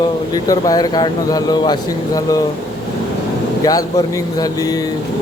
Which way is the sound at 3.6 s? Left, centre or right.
Centre.